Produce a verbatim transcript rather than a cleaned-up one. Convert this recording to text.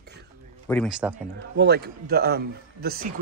What do you mean stuff in it? Well, like the um the sequin.